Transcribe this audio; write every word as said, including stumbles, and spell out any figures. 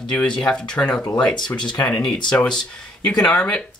Do is you have to turn out the lights, which is kind of neat. So it's, you can arm it.